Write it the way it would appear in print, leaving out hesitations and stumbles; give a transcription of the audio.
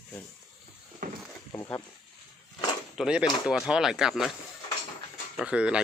ผมครับ ตัวนี้จะเป็นตัวท่อไหลกลับนะ ก็คือไหล